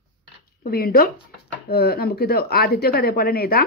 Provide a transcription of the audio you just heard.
വീണ്ടും നമുക്കിത് ആദ്യത്തെയൊക്കെ അതേപോലെ തന്നെ എഴുതാം.